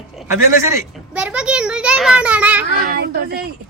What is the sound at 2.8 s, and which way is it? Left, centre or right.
Speech, right.